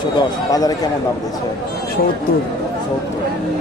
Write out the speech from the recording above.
110। বাজারে কেমন দাম দিচ্ছে? 70। 70।